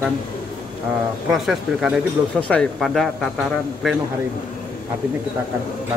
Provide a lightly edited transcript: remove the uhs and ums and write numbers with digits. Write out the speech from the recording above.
Proses pilkada ini belum selesai pada tataran pleno hari ini. Artinya kita akan